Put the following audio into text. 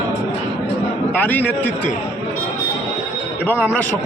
তারই নেতৃত্বে এবং আমরা সকল।